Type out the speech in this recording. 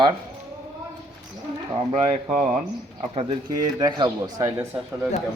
তো আমরা এখন আপনাদেরকে দেখাবো সাইলেজ আসলে কেমন।